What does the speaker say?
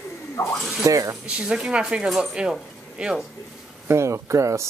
There. She's licking my finger. Look, ew. Ew. Oh, gross.